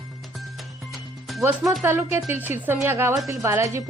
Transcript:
वसमत तालुक्यातील शिरसम या गावातील बालाजी.